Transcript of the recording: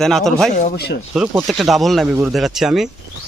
তাই না আতর ভাই? অবশ্যই। ধরুন প্রত্যেকটা ডাবল নাবি গরু দেখাচ্ছি আমি।